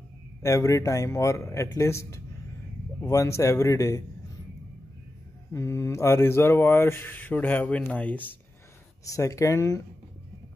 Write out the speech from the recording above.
every time, or at least once every day. A reservoir should have been nice. Second,